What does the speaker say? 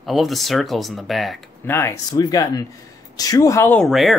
I love the circles in the back. Nice. We've gotten 2 holo rares.